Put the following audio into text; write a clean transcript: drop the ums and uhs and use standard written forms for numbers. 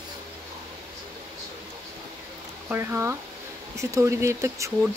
और हाँ, इसे थोड़ी देर तक छोड़।